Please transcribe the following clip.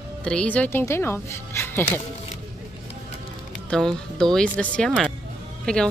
3,89. Então, dois da Ciamar. Vou pegar um